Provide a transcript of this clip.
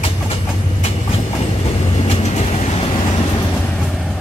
(no speech)